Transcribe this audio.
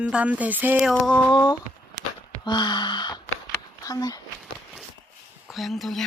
밤 되세요. 와, 하늘 고양동이.